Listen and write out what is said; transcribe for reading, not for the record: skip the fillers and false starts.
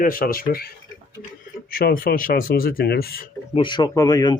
Yine çalışmıyor. Şu an son şansımızı deniyoruz. Bu şoklama yöntemi.